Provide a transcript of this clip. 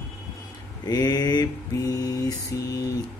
APC.